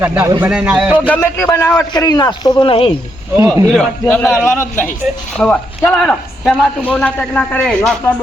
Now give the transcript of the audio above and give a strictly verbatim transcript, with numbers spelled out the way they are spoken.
દારૂ બનાવીને આવ્યો. તો ગમે એટલી બનાવટ કરી, નાસ્તો તો નહીં. તમને હાલવાનો જ નહીં. હવે ચલો હેડો, તેમાં તું બહુ નાટક ના કરે, નાસ્તો.